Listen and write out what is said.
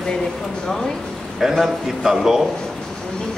Avere con noi έναν Ιταλό un